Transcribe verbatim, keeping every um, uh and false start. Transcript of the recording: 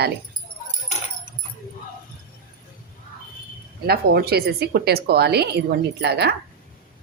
ఇలా ఫోల్డ్ చేసేసి కుట్టేసుకోవాలి. ఇదిగోండి ఇట్లాగా.